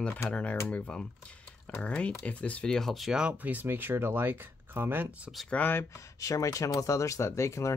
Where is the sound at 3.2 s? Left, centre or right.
Right.